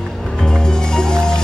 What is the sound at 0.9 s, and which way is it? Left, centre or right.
Music, centre.